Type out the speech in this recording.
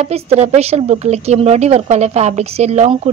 आप इस तरह pastel blue colour की एम्ब्रॉयडरी वर्क वाले फैब्रिक से लॉन्ग।